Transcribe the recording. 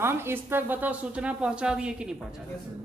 हम इस तक बताओ सूचना पहुंचा दिए कि नहीं पहुंचा दिए?